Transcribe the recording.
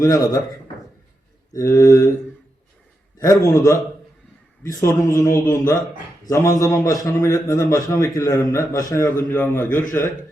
Bugüne kadar her konuda bir sorunumuzun olduğunda zaman zaman başkanımı iletmeden başkan vekillerimle, başkan yardımcılarımla görüşerek.